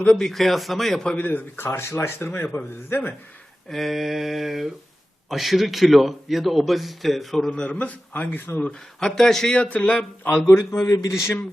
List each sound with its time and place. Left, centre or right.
0.0 s a man's voice: centre
1.1 s speech: left
3.7 s a man's voice: centre
7.6 s speech: centre
9.0 s speech: centre
9.6 s speech: centre
10.4 s a man's voice: left